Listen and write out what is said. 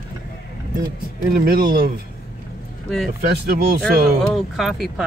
It's in the middle of a festival, so old coffee pot.